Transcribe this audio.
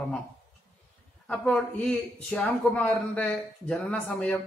അപ്പോൾ ഈ ശ്യാംകുമാറിന്റെ ജനന സമയം